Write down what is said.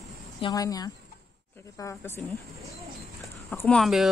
Yang lainnya. Oke, kita ke sini. Aku mau ambil.